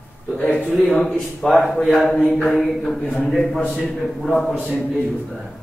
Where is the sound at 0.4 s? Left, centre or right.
Left.